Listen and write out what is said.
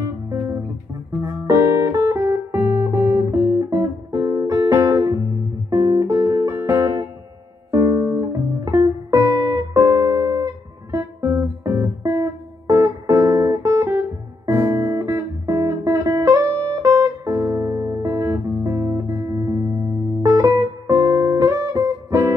(no speech)